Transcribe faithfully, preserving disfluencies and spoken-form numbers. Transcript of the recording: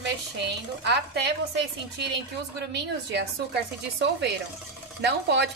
Mexendo até vocês sentirem que os gruminhos de açúcar se dissolveram. Não pode